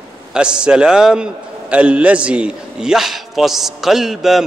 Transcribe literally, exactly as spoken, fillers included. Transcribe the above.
السلام الذي يحفظ قلب.